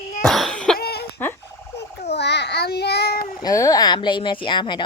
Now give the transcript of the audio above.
ฮะ ตัวอาบน้ำ เอออาบเลยแม่สิอาบให้ดอก